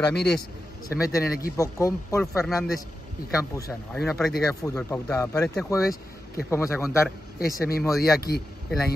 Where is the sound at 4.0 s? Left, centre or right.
Centre.